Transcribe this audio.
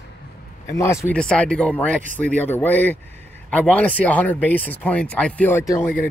Unless we decide to go miraculously the other way. I want to see 100 basis points. I feel like they're only going to